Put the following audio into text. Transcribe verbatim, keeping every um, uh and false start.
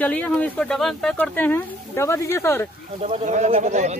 चलिए हम इसको डब्बा में पैक करते हैं। डब्बा दीजिए सर।